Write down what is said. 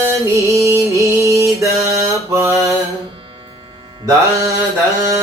నీ నీ ద ప the the.